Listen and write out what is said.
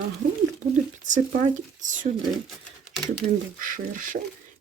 А ґрунт буду підсипати сюди, щоб він був ширше.